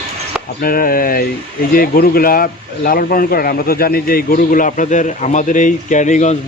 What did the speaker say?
আপনারা এই যে গরুগুলা লালন পালন করেন, আমরা তো জানি যে এই গরুগুলো আপনাদের আমাদের এই কেরানীগঞ্জ।